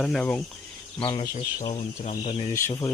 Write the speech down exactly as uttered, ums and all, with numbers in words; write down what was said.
এবং বাংলাদেশের সব অঞ্চলে আমরা নিজস্ব।